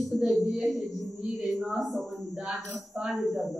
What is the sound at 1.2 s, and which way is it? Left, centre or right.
Speech, centre.